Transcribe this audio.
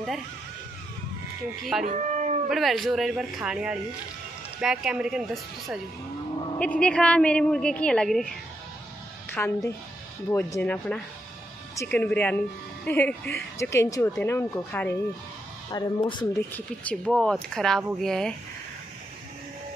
अंदर, क्योंकि बड़े बार जोर बार खाने वाली। बैक कैमरे के अंदर दस सजू ये देखा मेरे मुर्गे कियां लग रहे खांदे भोजन अपना चिकन बिरयानी जो केंचू होते हैं ना उनको खा रहे हैं। और मौसम देखिए पीछे बहुत ख़राब हो गया है।